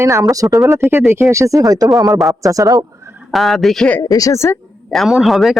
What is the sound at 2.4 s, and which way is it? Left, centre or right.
Speech, right.